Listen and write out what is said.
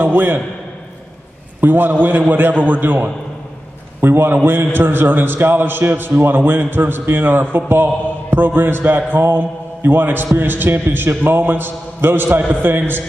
To win. We want to win at whatever we're doing. We want to win in terms of earning scholarships. We want to win in terms of being on our football programs back home. You want to experience championship moments, those type of things.